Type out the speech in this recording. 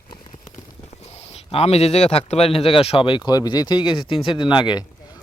আমি যে জায়গায় থাকতে পারি সে জায়গায় সবাই খড় ভিজেই থেকে গেছি 3-4 দিন আগে।